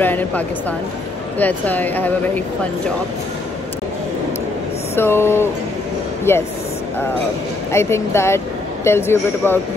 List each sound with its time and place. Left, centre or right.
0.0 s speech: centre
4.9 s speech: centre
7.7 s speech: centre